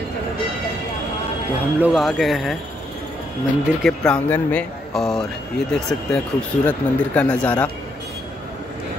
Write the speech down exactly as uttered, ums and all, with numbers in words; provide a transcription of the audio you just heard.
तो हम लोग आ गए हैं मंदिर के प्रांगण में और ये देख सकते हैं खूबसूरत मंदिर का नज़ारा।